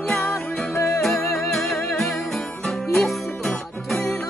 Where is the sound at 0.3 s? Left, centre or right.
Left.